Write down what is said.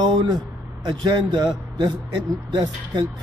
Own agenda that's